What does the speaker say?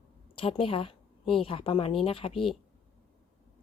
ชัดไหมคะ นี่ค่ะ ประมาณนี้นะคะพี่